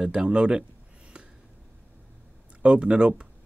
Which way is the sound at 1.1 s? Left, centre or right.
Centre.